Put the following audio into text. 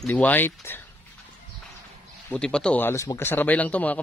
The white. Buti pa to, halos magkasarabay lang to mga.